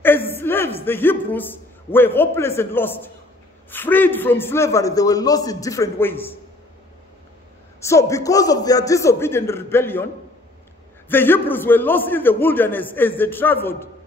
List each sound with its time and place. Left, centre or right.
0.0 s a sound: centre
1.9 s a man's voice: centre
7.8 s a man's voice: centre
11.1 s a man's voice: centre